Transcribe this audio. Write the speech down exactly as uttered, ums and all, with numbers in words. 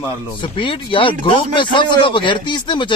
Speed यार, group में सबसे ज्यादा बगैरती इसने मचाई।